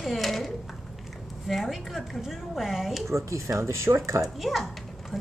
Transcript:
In. Very good. Put it away. Brookie found a shortcut. Yeah. Put